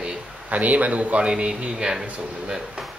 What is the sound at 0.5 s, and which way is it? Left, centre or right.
Speech, right.